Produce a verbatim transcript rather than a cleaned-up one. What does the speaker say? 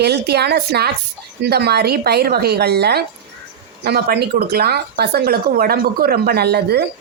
ஹெல்த்தியான ஸ்நாக்ஸ் இந்த மாதிரி பயிர் வகைகளில் நம்ம பண்ணி கொடுக்கலாம். பசங்களுக்கும் உடம்புக்கும் ரொம்ப நல்லது.